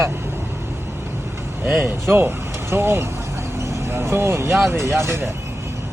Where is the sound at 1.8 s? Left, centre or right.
Right.